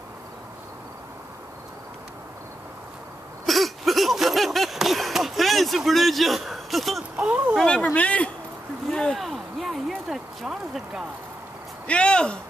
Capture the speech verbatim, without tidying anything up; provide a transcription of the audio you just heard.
Hey, Super Ninja! Oh! Remember me? Yeah, yeah, you're the Jonathan guy. Yeah!